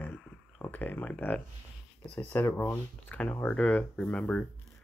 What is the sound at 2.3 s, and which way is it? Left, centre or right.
Speech, left.